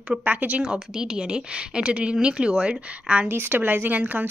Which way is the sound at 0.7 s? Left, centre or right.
Centre.